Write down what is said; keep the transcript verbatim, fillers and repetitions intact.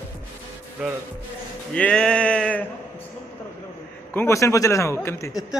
ଇଏ କୋଉ କ୍ୱେଶ୍ଚନ୍ ପଚାରିଲେ ସାଙ୍ଗ କେମିତି? ଏତେ।